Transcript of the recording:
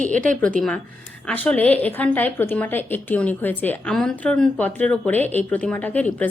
এটাই প্রতিমা। আসলে এখানটায় প্রতিমাটা একটু ইউনিক হয়েছে। আমন্ত্রণ পত্রের ওপরে এই প্রতিমাটাকে।